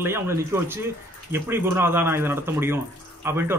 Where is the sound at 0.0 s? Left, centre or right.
Centre.